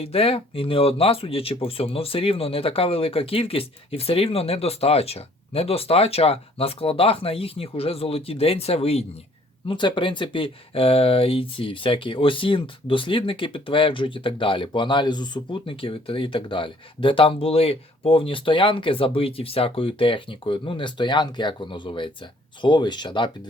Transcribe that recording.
Йде, і не одна, судячи по всьому, але все рівно не така велика кількість і все рівно недостача. Недостача на складах на їхніх уже золоті денця видні. Ну, це, в принципі, і ці всякі OSINT дослідники підтверджують і так далі, по аналізу супутників і так далі. Де там були повні стоянки, забиті всякою технікою, ну не стоянки, як воно зоветься, сховища, да, під.